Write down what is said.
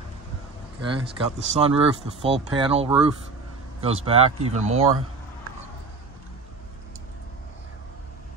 Okay, it's got the sunroof, the full panel roof, goes back even more.